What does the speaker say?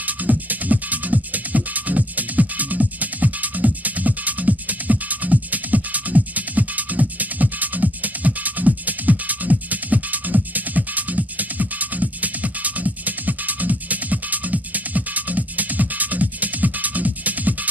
(no speech)